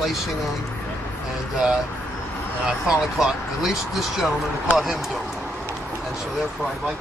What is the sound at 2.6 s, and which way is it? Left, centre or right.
Speech, centre.